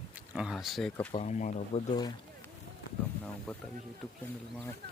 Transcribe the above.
હા છે કપા અમારો બધો, તમને હું બતાવીશ યુટ્યુબ ચેનલમાં.